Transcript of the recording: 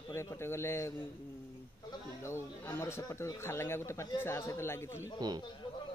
ତାପରେ ଏପଟେ ଗଲେ ଯୋଉ ଆମର ସେପଟେ ଖାଲେଙ୍ଗା ଗୋଟେ ପାର୍ଟି, ତା ସହିତ ଲାଗିଥିଲି।